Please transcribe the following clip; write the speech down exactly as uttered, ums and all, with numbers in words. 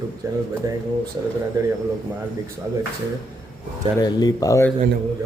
YouTube channel બધાયનું શરદ રાદડિયા બ્લોગમાં હાર્દિક સ્વાગત છે. અત્યારે લીપ આવે છે અને હું.